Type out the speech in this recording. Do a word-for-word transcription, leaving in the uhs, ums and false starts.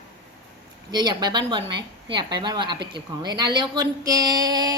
เดี๋ยวอยากไปบ้านบอลไหมถ้าอยากไปบ้านบอลเอาไปเก็บของเล่นอ่ะเร็วคนเก่ง